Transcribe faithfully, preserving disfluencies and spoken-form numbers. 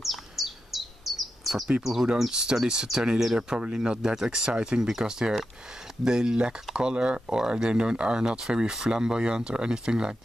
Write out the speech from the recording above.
For people who don't study Saturniidae, they're probably not that exciting because they're they lack color or they don't are not very flamboyant or anything like.